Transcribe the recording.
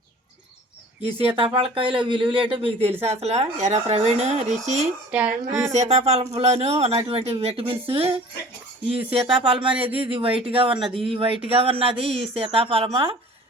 ఈ సీతాఫలకాయలో విలువలేటో మీకు తెలుసా అసలు? ఎరా ప్రవీణ్, రిషి, ఈ సీతాఫలంలోను ఉన్నటువంటి విటమిన్స్. ఈ సీతాఫలం అనేది ఇది వైట్గా ఉన్నది, ఈ వైట్గా ఉన్నది ఈ సీతాఫలము.